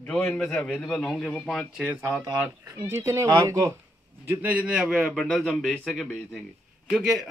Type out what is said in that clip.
जो इनमें से अवेलेबल होंगे वो 5, 6, 7, 8 जितने आपको जितने जितने बंडल्स हम भेज सके भेज देंगे, क्योंकि।